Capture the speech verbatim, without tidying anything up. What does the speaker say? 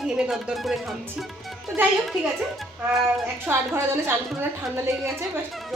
ঘেমে দরদর করে ঘামছি। তো যাই হোক, ঠিক আছে। আর একশো আট ঘোড়া জলে চান করে না, ঠান্ডা লেগে গেছে। বাস।